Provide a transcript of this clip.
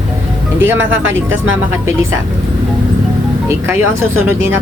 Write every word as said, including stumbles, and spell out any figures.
Hindi ka makakaligtas, Mama Kat Belisa. Eh, kayo ang susunod ni.